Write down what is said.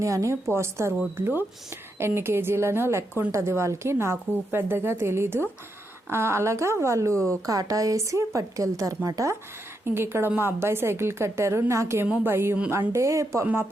అని పోస్తారు వడ్లు. ఎన్ని కేజీలనో లెక్క ఉంటుంది వాళ్ళకి, నాకు పెద్దగా తెలీదు. అలాగా వాళ్ళు కాటా వేసి పట్టుకెళ్తారన్నమాట. ఇంక ఇక్కడ మా అబ్బాయి సైకిల్ కట్టారు. నాకేమో భయం, అంటే మా.